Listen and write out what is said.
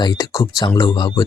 इथे खूप चांगलं वागवत.